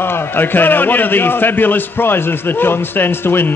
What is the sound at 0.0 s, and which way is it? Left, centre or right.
A man's voice, left.